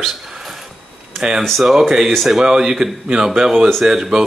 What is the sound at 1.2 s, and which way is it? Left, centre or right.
Speech, centre.